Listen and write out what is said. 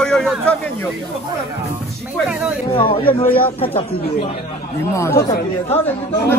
有，上面有。哦，燕飞啊，较食一个，较食一个，他。